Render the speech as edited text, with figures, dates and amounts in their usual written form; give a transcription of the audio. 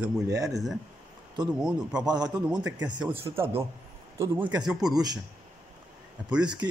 Mulheres, né? Todo mundo, Prabhupada fala, todo mundo quer ser o desfrutador. Todo mundo quer ser o Purusha. É por isso que